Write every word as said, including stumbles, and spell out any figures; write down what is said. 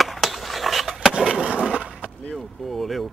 Liukuu, liukuu.